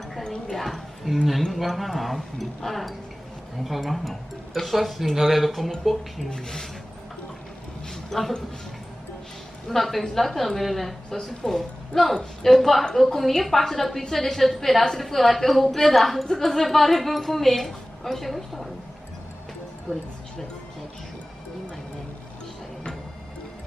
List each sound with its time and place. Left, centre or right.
0.5 s speech: centre
6.3 s speech: left
7.9 s a sound: centre
9.7 s speech: centre
11.1 s a woman's voice: centre